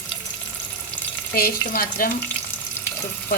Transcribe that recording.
Taste మాత్రం super.